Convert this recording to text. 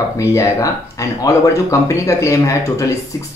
मिल जाएगा। And all over जो company का क्लेम है टोटली 6